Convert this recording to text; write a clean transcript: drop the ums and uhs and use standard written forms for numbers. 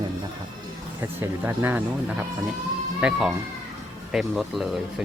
งินนะครับแคชเชียร์อยู่ด้านหน้านู้นนะครับ ตอนนี้ได้ของ เต็มรถเลย